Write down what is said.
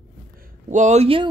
Well, you.